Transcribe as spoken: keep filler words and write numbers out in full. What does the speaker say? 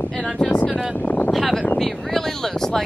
And I'm just gonna have it be really loose, like